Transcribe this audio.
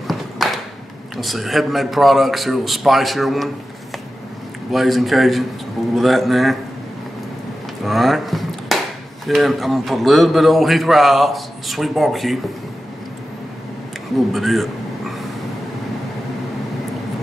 Let's see, Heavy Made Products, here, a little spicier one. Blazing Cajun, so a little bit of that in there. All right. Then I'm gonna put a little bit of Old Heath Riles sweet barbecue. A little bit of it.